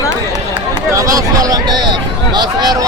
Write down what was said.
ప్రభాస్ వల్ల అంటే బాస్ గారు.